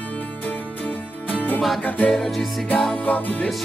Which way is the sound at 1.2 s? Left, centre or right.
Left.